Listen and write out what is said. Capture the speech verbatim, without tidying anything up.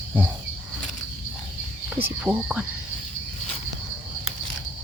คือสิโผล่ก่อน